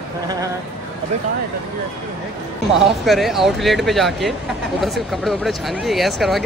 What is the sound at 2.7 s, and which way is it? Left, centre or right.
Speech, centre.